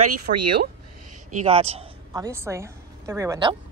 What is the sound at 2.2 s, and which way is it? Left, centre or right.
A woman's voice, centre.